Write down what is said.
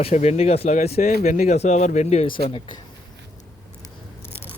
পাশে ভেন্ডি গাছ লাগাইছে, ভেন্ডি গাছও আবার ভেন্ডি হয়েছে অনেক।